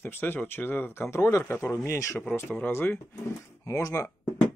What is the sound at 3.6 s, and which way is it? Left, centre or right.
Speech, left.